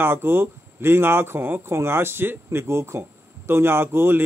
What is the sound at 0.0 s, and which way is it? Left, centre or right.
Speech, right.